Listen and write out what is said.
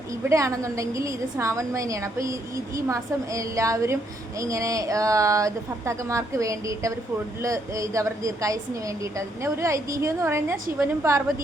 ഇവിടെയാണെന്നുണ്ടെങ്കിൽ ഇത് ശ്രാവൺ മഹീനയാണ്. അപ്പോൾ ഈ മാസം എല്ലാവരും ഇങ്ങനെ ഇത് ഭർത്താക്കന്മാർക്ക് വേണ്ടിയിട്ട് അവർ ഫുഡിൽ ഇത് അവർ ദീർഘായുസിന് വേണ്ടിയിട്ട് അതിന്റെ ഒരു ഐതിഹ്യം എന്ന് പറയുന്നത് ശിവനും പാർവതിയും.